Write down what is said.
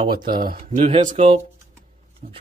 With the new head sculpt.